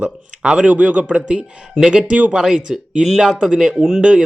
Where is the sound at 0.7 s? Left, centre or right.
Right.